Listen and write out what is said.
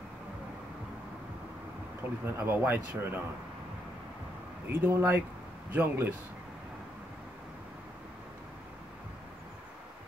Policeman have a white shirt on. He don't like junglists.